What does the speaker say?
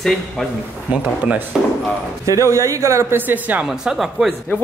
Sei, pode montar pra nós. Entendeu? E aí, galera, eu pensei assim, ah, mano, sabe uma coisa? Eu vou